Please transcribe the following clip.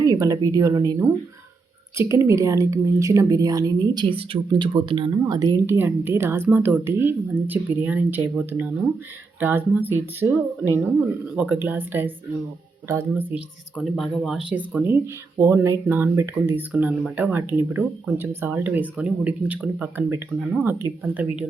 ఇవాళ వీడియోలో నేను చికెన్ బిర్యానీకి మించిన బిర్యానీని చేసి చూపించబోతున్నాను. అదేంటి అంటే రాజ్మా తోటి మంచి బిర్యానీని చేయబోతున్నాను. రాజ్మా సీడ్స్ నేను ఒక glass rice rajma seeds తీసుకొని బాగా వాష్ చేసుకొని ఓవర్ నైట్ నానబెట్టుకొని తీసుకున్నాను అనమాట. వాటిని ఇప్పుడు కొంచెం సాల్ట్ వేసుకొని ఉడికించుకొని పక్కన పెట్టుకున్నాను. ఆ క్లిప్ అంతా వీడియో.